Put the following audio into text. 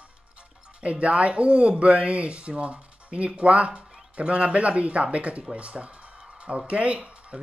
E dai. Benissimo. Vieni qua, che abbiamo una bella abilità. Beccati questa. Ok.